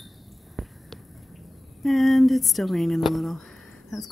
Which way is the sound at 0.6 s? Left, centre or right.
Centre.